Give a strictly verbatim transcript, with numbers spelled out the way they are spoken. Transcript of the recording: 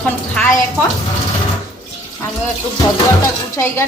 এখন খায় এখন, আমিও একটু ঘর দুয়ারটা গুছাই।